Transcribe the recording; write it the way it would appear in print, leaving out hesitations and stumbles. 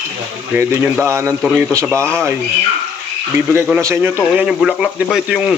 Pwede nyo daanan to rito sa bahay. Bibigay ko na sa inyo to. O yan yung bulaklak, di ba? Ito yung